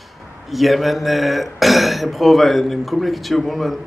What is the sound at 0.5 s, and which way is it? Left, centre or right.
Speech, centre.